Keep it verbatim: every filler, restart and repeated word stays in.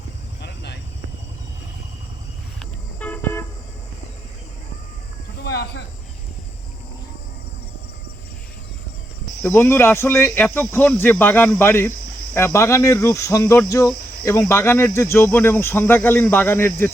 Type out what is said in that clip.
ছোট ভাই আসেন। তো বন্ধুরা, আসলে এতক্ষণ যে বাগান বাড়ির আহ, বাগানের রূপ সৌন্দর্য এবং বাগানের যে যৌবন এবং সন্ধ্যাকালীন বাগানের যে।